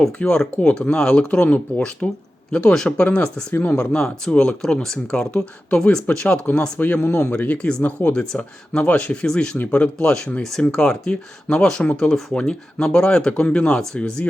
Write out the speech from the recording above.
QR-код на електронну пошту. Для того, щоб перенести свій номер на цю електронну сім-карту, то ви спочатку на своєму номері, який знаходиться на вашій фізичній передплаченій сім-карті, на вашому телефоні, набираєте комбінацію.